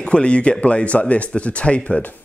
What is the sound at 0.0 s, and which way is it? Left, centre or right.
Speech, left.